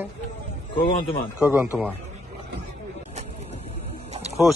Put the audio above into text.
Kogon tuman. Kogon tuman. Xo'sh.